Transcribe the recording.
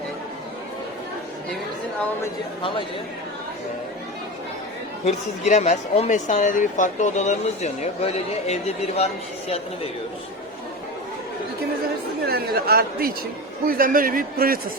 Evimizin amacı hırsız giremez. 15 saniyede bir farklı odalarımız yanıyor. Böylece evde biri varmış hissiyatını veriyoruz. Ülkemizde hırsızlık nedenleri arttığı için bu yüzden böyle bir proje tasarladık.